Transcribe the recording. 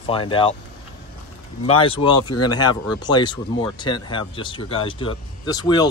Find out. You might as well, if you're going to have it replaced with more tint, have just your guys do it. This wheel.